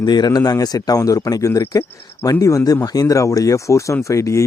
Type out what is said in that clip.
இந்த இரண்டும் தாங்க செட்டாக வந்து விற்பனைக்கு வந்திருக்கு. வண்டி வந்து மகேந்திராவுடைய 475 DI.